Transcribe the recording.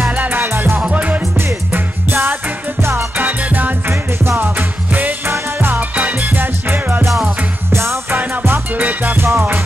La la la la la. Follow the street. Started to talk and the dance really calm. Straight man a laugh and the cashier a laugh. Can't find a buckle with a call.